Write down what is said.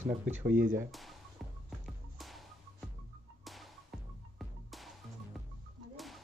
ना कुछ होइए जाए।